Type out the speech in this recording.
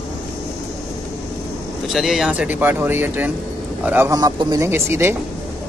तो चलिए यहाँ से डिपार्ट हो रही है ट्रेन और अब हम आपको मिलेंगे सीधे।